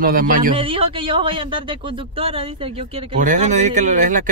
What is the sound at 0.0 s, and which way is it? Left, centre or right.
A man's voice, right.